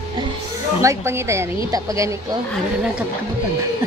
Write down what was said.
Magpangita yan, nangita pa gani ko. Ano lang kabutang.